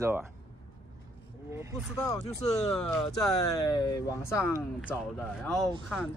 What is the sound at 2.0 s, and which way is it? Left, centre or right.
Speech, centre.